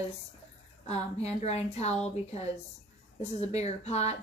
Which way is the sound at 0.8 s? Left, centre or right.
Left.